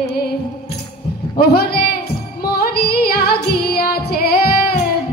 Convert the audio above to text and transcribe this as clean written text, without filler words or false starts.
ওরে মরিয়া গিয়াছে।